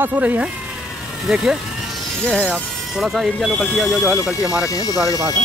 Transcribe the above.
हो रही है। देखिए ये है आप थोड़ा सा एरिया लोकल्टी है, जो है लोकल्टी हमारा कहीं है गुरुद्वारे के पास है।